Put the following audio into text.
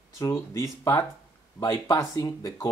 through this path, bypassing the